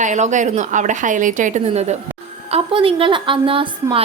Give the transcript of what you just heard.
ഡയലോഗായിരുന്നു അവിടെ ഹൈലൈറ്റ് ആയിട്ട് നിന്നത്. അപ്പോൾ നിങ്ങൾ അന്ന് ആ